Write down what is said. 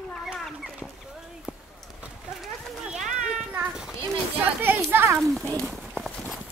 La rampe. Că vreau să mă uit la pe rampe.